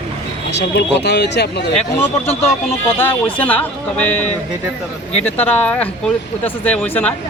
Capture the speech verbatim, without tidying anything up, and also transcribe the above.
আসার পর কথা হয়েছে আপনাদের? এখনো পর্যন্ত কোনো কথা হইছে না, তবে গেটের তারা কইতাছে যে হইছে না।